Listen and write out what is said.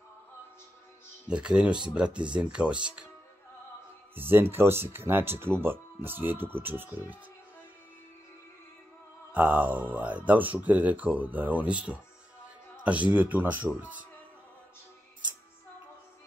Jer krenuo si, brate, iz NK Osijeka. Iz NK Osijeka, najjačeg kluba na svijetu koji će uskoro biti. A Davor Šuker je rekao da je on isto, a živio tu u našoj ulici.